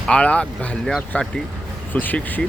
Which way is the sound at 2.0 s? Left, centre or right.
Left.